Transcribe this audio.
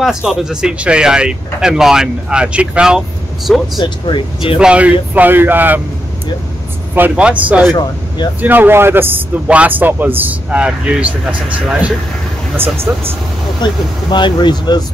Wahrstop is essentially a inline check valve of sorts. That's correct. It's a flow device. So that's right. Yeah. Do you know why the Wahrstop was used in this installation, in this instance? I think the main reason is